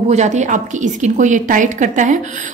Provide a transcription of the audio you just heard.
हो जाती है, आपकी स्किन को ये टाइट करता है।